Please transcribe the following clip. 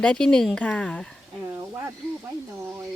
ได้ที่หนึ่งค่ะ วาดรูปให้หน่อย